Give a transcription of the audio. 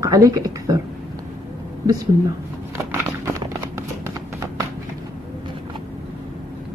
عليك أكثر. بسم الله.